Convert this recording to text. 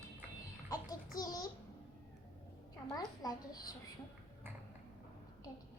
একটা ক্লিপ আমার লাগে সবসময়।